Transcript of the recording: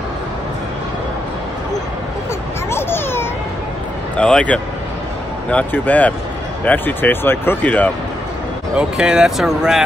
I like it. Not too bad. It actually tastes like cookie dough. Okay, that's a wrap.